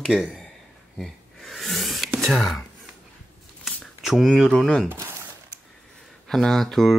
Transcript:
개. 예. 자, 종류로는 하나, 둘,